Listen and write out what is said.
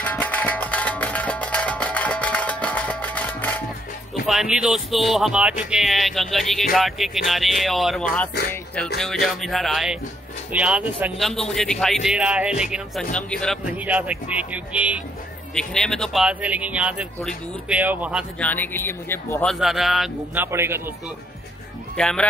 तो फाइनली दोस्तों हम आ चुके हैं गंगा जी के घाट के किनारे और वहाँ से चलते हुए जब हम इधर आए तो यहाँ से संगम तो मुझे दिखाई दे रहा है, लेकिन हम संगम की तरफ नहीं जा सकते क्योंकि दिखने में तो पास है लेकिन यहाँ से थोड़ी दूर पे है और वहाँ से जाने के लिए मुझे बहुत ज़्यादा घूमना पड़ेगा दोस्तों। कैमरा।